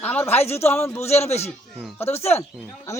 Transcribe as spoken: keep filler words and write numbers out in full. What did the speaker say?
আমার ভাই যেহেতু আমার বোঝে না বেশি, কথা বুঝছেন? আমি।